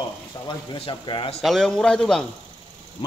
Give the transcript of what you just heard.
Insya Allah ibunya siap gas. Kalau yang murah itu, Bang?